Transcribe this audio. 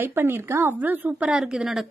பண்ணியிருக்கேன். அவ்வளோ சூப்பராக இருக்குது இதனோட.